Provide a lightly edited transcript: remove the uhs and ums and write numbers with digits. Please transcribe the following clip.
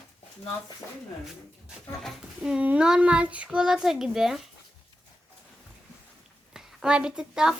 Nasıl bilmiyorum. Normal çikolata gibi. Ama bir tık daha.